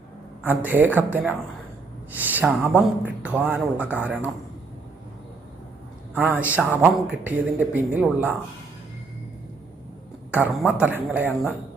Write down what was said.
അദ്ദേഹത്തിന് ശാപം കിട്ടുവാനുള്ള കാരണം, ആ ശാപം കിട്ടിയതിന്റെ പിന്നിലുള്ള കർമ്മതലങ്ങളെ അങ്ങ്.